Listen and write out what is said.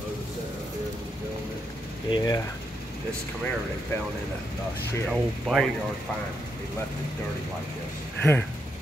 Yeah. This Camaro they found in a shed. Old bike. Barnyard find. They left it dirty like this.